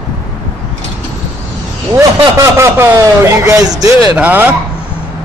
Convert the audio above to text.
Whoa! You guys did it, huh?